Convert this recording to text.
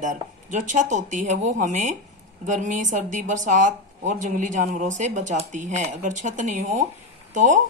जो छत होती है वो हमें गर्मी, सर्दी, बरसात और जंगली जानवरों से बचाती है। अगर छत नहीं हो तो।